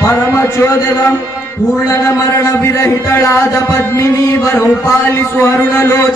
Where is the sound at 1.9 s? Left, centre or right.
Left.